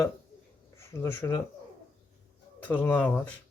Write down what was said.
Şurada şöyle tırnağı var.